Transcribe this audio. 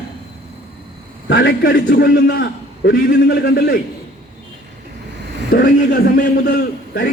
തലക്കടിച്ചു കൊല്ലുന്ന ഒരു രീതി നിങ്ങൾ കണ്ടല്ലേ? തുടങ്ങിയ സമയം മുതൽ.